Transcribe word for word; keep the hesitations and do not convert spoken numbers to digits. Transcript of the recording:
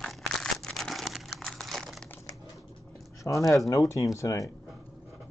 Sean has no teams tonight.